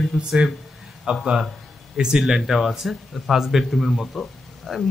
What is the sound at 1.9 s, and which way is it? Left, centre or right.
Speech, centre.